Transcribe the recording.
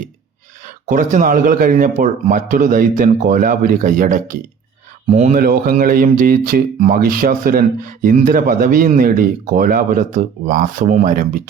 കുറച്ചു നാളുകൾ കഴിഞ്ഞപ്പോൾ മറ്റൊരു ദൈത്യൻ കോലാപുരി കൈയടക്കി. മൂന്ന് ലോകങ്ങളെയും ജയിച്ച് മഹിഷാസുരൻ ഇന്ദ്രപദവിയും നേടി കോലാപുരത്ത് വാസവും ആരംഭിച്ചു.